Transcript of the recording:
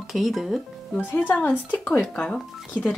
게이득. 요 세 장은 스티커일까요? 기대를.